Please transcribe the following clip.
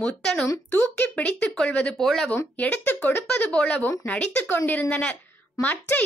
முத்தனும் தூக்கி பிடித்துக் கொள்வது போலவும் எடுத்துக் கொடுப்பது போலவும் நடித்துக் கொண்டிருந்தனர். மற்ற